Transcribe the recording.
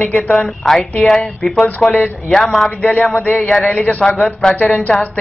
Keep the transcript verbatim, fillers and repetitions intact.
Niketan, I T I, people's college या महाविद्यालयामध्ये या रॅलीचे स्वागत प्राचार्यांच्या हस्ते.